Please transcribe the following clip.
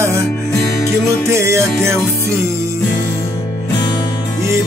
que lutei até o fim. E